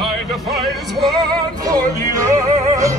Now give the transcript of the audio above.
To fight is one for the earth.